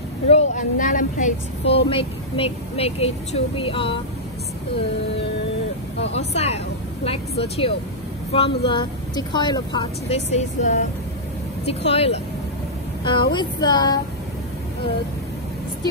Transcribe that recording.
Roll and nylon plate for make it to be a cell like the tube. From the decoiler part, this is the decoiler. With the